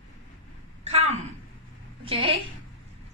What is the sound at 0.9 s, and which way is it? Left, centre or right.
A woman's voice, centre.